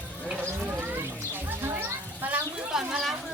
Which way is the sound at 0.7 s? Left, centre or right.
Right.